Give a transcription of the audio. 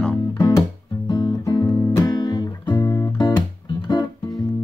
No.